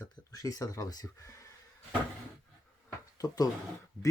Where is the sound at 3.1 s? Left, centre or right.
Left.